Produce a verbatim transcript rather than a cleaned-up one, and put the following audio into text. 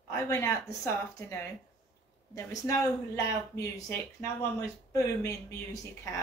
I went out this afternoon. There was no loud music, no one was booming music out.